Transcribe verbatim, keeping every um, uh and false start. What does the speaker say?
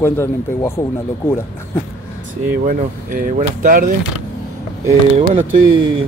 Encuentran en Pehuajó, una locura. Sí, bueno, eh, buenas tardes. Eh, bueno, estoy.